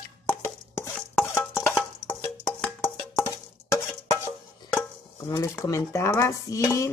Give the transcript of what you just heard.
Como les comentaba, si